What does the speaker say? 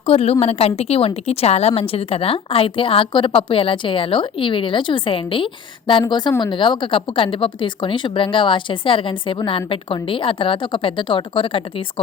ఆకుకూరలు మన కంటికి ఒంటికి చాలా మంచిది కదా. అయితే ఆకుకూర పప్పు ఎలా చేయాలో ఈ వీడియోలో చూసేయండి. దానికోసం ముందుగా ఒక కప్పు కందిపప్పు తీసుకొని శుభ్రంగా వాష్ చేసి అరగంట సేపు నానబెట్టుకోండి. ఆ తర్వాత ఒక పెద్ద తోటకూర కట్ట తీసుకో.